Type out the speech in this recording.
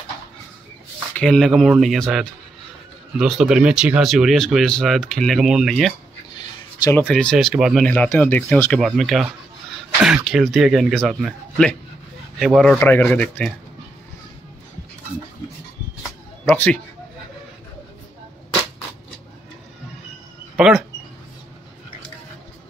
खेलने का मूड नहीं है शायद दोस्तों, गर्मी अच्छी खासी हो रही है, इसकी वजह से शायद खेलने का मूड नहीं है। चलो फिर इसे इसके बाद में नहलाते हैं और देखते हैं उसके बाद में क्या खेलती है क्या इनके साथ में। ले एक बार और ट्राई करके देखते हैं। रॉक्सी पकड़।